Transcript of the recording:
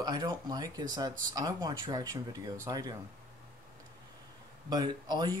I don't like is that I watch reaction videos, I do. But all you